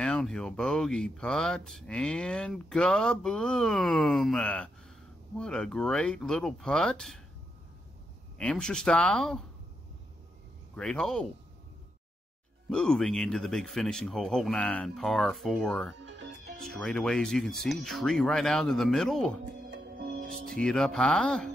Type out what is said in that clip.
Downhill bogey putt and kaboom! What a great little putt. Amateur style. Great hole. Moving into the big finishing hole, hole 9, par 4. Straight away, as you can see, tree right out of the middle. Just tee it up high.